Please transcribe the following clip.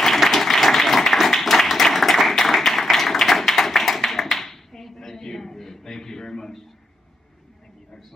Thank you. Thank you very much. Thank you. Excellent.